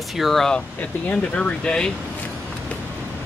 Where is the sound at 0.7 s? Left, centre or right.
Left.